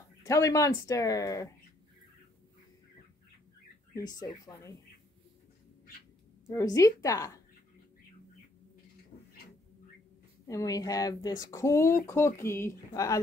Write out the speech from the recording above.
Telemonster. He's so funny. Rosita. And we have this cool cookie. I